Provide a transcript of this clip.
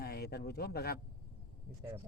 ให้ท่านผู้ชมนะครับ อยู่ไสล่ะ